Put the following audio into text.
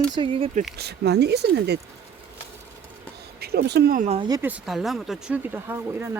이것도 많이 있었는데 필요 없으면 막 옆에서 달라면 또 주기도 하고 이러나.